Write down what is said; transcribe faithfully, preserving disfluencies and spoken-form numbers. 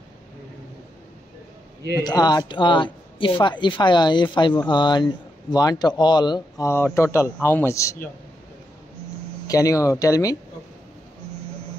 Uh, uh, if I if I uh, if I uh, want all uh, total, how much? Yeah. Can you tell me? Okay.